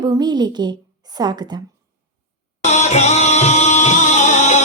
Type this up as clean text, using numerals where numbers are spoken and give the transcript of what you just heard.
ഭൂമിയിലേക്ക് സ്വാഗതം.